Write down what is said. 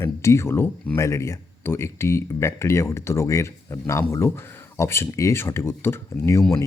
D হলো malaria. তো একটি ব্যাকটেরিয়া ঘটিত রোগের নাম হলো অপশন এ সঠিক উত্তর নিউমোনিয়া।